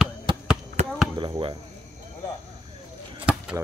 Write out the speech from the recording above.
Haciendo la jugada. A la